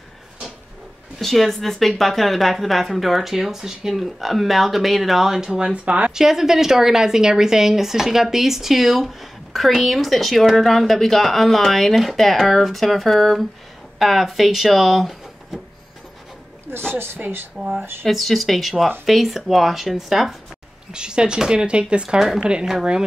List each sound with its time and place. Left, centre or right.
1.2 s a woman's voice: centre; by 6.1 s right
6.1 s a woman's voice: centre
16.9 s speech: right
18.0 s a woman's voice: centre
20.9 s a woman's voice: centre